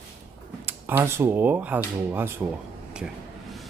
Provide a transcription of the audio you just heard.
하수오, 하수오, 하수오. 이렇게.